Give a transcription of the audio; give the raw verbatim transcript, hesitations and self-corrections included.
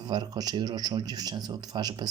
Warkocze i uroczą dziewczęcą twarz bez.